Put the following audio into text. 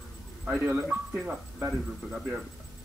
Alright, yo, let me change my batteries real quick. I'll be right back.